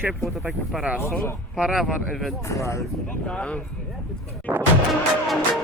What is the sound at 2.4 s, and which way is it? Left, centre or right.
Speech, left.